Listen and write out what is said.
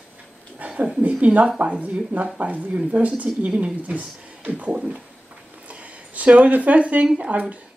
Maybe not by the university, even if it is important. So the first thing I would